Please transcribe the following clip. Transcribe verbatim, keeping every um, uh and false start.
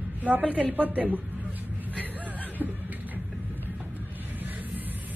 లోపలికి వెళ్ళిపోద్దేమో.